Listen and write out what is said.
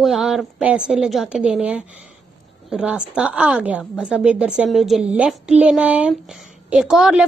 यार पैसे ले जाके देने हैं। रास्ता आ गया, बस अब इधर से मुझे लेफ्ट लेना है, एक और लेफ्ट।